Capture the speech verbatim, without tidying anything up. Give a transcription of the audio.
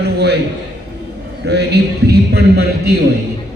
હોય તો એની ફી પણ મળતી હોય.